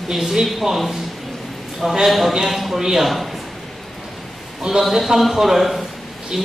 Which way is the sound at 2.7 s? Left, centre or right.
Centre.